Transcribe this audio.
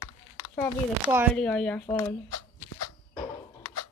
Probably the quality of your phone.